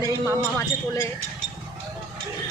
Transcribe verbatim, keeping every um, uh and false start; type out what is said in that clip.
এই মাম্মা আছে কোলে।